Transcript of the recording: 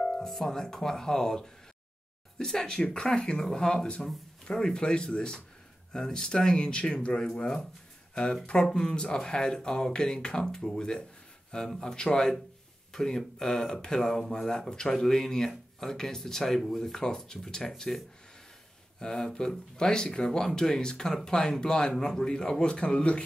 I find that quite hard. This is actually a cracking little harp, this. I'm very pleased with this, and it's staying in tune very well. Problems I've had are getting comfortable with it. I've tried putting a pillow on my lap. I've tried leaning it against the table with a cloth to protect it. But basically what I'm doing is kind of playing blind. I'm not really, I was kind of looking.